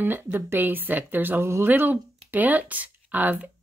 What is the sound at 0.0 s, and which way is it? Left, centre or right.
Speech, right.